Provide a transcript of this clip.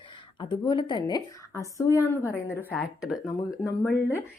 അതുപോലെ തന്നെ അസൂയ എന്ന് പറയുന്നൊരു ഫാക്ടർ നമ്മളിൽ.